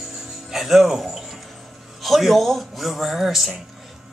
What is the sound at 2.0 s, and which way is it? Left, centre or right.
A man's voice, centre.